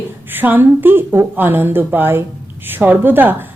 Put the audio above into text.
শান্তি ও আনন্দ পায়। সর্বদা।